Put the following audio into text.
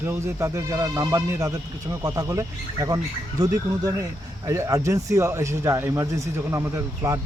হাউসে তাদের যারা নাম্বার নিয়ে তাদের সঙ্গে কথা বলে এখন যদি কোনো ধরনের আর্জেন্সি এসে যায়, এমার্জেন্সি, যখন আমাদের ফ্লাড।